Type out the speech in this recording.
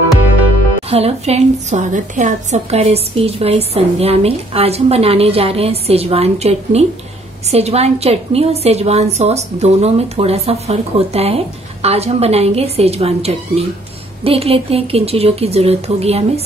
Hello friends, स्वागत है आप सबका रेसिपीज बाय संध्या में। आज हम बनाने जा रहे हैं शेजवान चटनी। शेजवान चटनी और शेजवान सॉस दोनों में थोड़ा सा फर्क होता है। आज हम बनाएंगे शेजवान चटनी। देख लेते हैं किन चीजों की जरूरत होगी हमें।